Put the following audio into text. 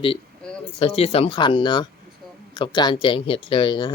เออ มัน ที่สำคัญเนาะ กับการแจงเห็ดเลยนะฮะ